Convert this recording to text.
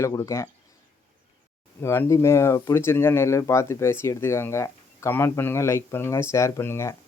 கொடுக்கேன். இந்த வண்டி பிடிச்சிருந்தா நேரில் பார்த்து பேசி எடுத்துக்கோங்க. கமெண்ட் பண்ணுங்கள், லைக் பண்ணுங்கள், ஷேர் பண்ணுங்கள்.